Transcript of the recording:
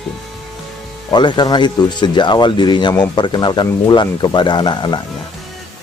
Oleh karena itu, sejak awal dirinya memperkenalkan Mulan kepada anak-anaknya.